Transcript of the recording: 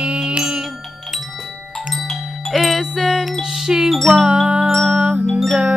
Isn't she wonderful?